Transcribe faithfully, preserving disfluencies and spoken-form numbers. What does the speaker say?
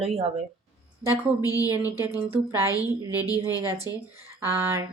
হবে। দেখো, বিরিয়ানিটা কিন্তু প্রায় রেডি হয়ে গেছে। আর।